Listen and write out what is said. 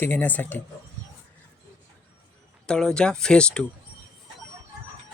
घेण्यासाठी. तळोजा phase 2.